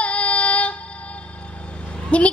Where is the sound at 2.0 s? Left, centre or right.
Left.